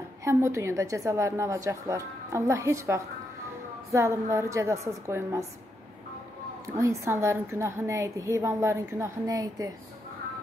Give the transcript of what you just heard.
Həm o dünyada cəzalarını alacaqlar. Allah heç vaxt zalimları cəzasız qoymaz. O insanların günahı nə idi? Heyvanların günahı nə idi?